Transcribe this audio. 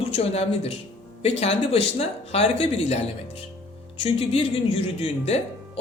Oldukça önemlidir ve kendi başına harika bir ilerlemedir. Çünkü bir gün yürüdüğünde